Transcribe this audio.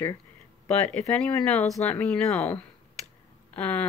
But if anyone knows, let me know.